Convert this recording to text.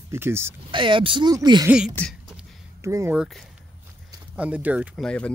Because I absolutely hate doing work on the dirt when I have a